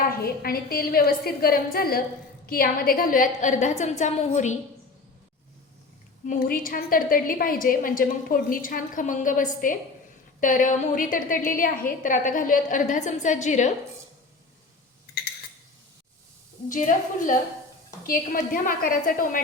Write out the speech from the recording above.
आहे आणि तेल व्यवस्थित गरम झालं की यामध्ये घालूयात अर्धा चमचा मोहरी. मोहरी छान तडतडली पाहिजे, म्हणजे मग फोडणी छान खमंग बसते. तर मोहरी तडतडलेली आहे, तर आता घालूयात अर्धा चमचा जिरं. जिरं फुललं की एक मध्यम आकाराचा टोमॅटो.